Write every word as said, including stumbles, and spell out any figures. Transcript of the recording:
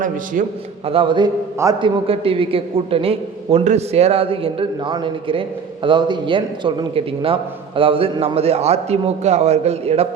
விஷயம். அதாவது அதிமுக டிவிகே கூட்டணி ஒன்று சேராது என்று நான் நினைக்கிறேன். அதாவது ஏன் சொல்கிறேன்னு கேட்டிங்கன்னா, அதாவது நமது அதிமுக அவர்கள் எடப்பாடி.